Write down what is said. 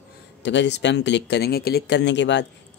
तो गाइस इस पर हम क्लिक करेंगे। क्लिक करने के बाद